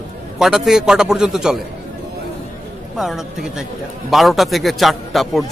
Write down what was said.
কয়টা থেকে কয়টা পর্যন্ত চলে? 12টা থেকে 4টা। 12টা থেকে 4টা পর্যন্ত।